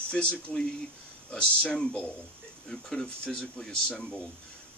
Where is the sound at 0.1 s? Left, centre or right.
Left.